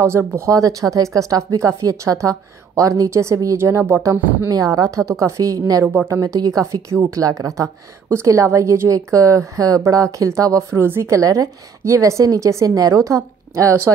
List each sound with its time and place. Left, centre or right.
0.5 s speech: right
5.9 s a woman's voice: right
6.2 s a woman's voice: right